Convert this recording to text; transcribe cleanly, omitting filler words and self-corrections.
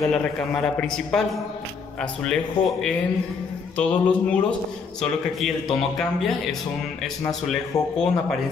De la recámara principal, azulejo en todos los muros, solo que aquí el tono cambia, es un azulejo con apariencia.